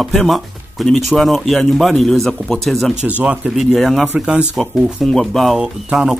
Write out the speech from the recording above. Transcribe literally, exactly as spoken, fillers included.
Mapema kwenye michuano ya nyumbani iliweza kupoteza mchezo wake dhidi ya Young Africans kwa kufungwa bao tano.